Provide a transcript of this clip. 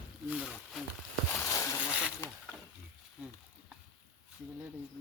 Indra.